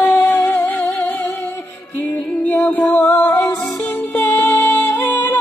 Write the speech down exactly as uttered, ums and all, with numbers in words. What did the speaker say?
今夜我的心底。